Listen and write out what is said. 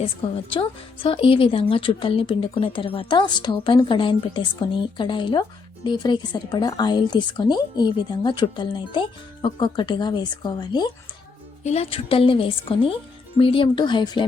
చేసుకోవచ్చు. సో ఈ విధంగా చుట్టల్ని పిండుకున్న తర్వాత స్టవ్ పైన కడాయిని పెట్టేసుకొని కడాయిలో డీప్ ఫ్రైకి సరిపడా ఆయిల్ తీసుకొని ఈ విధంగా చుట్టల్ని అయితే ఒక్కొక్కటిగా వేసుకోవాలి. ఇలా చుట్టల్ని వేసుకొని medium to high flame.